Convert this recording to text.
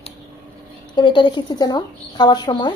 তবে এটা রেখেছি যেন খাওয়ার সময়।